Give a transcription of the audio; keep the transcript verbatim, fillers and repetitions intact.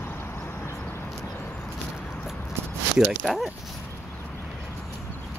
Do you like that?